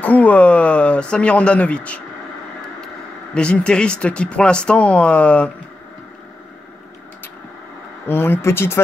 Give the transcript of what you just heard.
Coup, Samir Handanovic. Les Interistes qui pour l'instant ont une petite